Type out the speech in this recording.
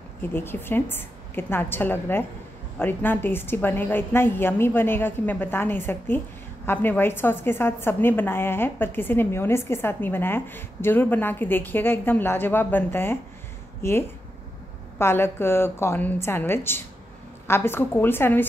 ये देखिए फ्रेंड्स, कितना अच्छा लग रहा है और इतना टेस्टी बनेगा, इतना यमी बनेगा कि मैं बता नहीं सकती। आपने वाइट सॉस के साथ सबने बनाया है पर किसी ने मेयोनेज़ के साथ नहीं बनाया। ज़रूर बना के देखिएगा, एकदम लाजवाब बनता है ये पालक कॉर्न सैंडविच। आप इसको कोल्ड सैंडविच।